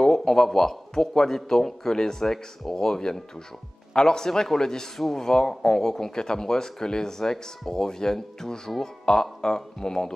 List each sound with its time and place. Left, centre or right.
0.0 s speech: centre